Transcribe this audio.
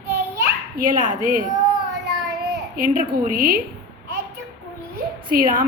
இயலாது என்று கூறி ஸ்ரீராம.